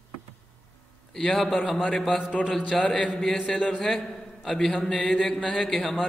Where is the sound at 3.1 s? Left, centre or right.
Centre.